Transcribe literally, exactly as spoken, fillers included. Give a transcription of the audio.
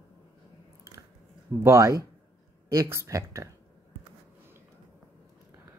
By X factor.